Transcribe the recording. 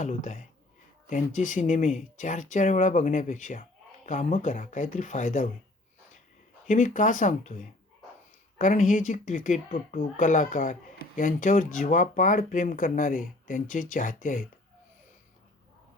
घालवत आहे? त्यांचे सिनेमे चार चार वेळा बघण्यापेक्षा कामं करा, काहीतरी फायदा होईल. हे मी का सांगतो आहे? कारण हे जे क्रिकेटपटू, कलाकार यांच्यावर जीवापाड प्रेम करणारे त्यांचे चाहते आहेत.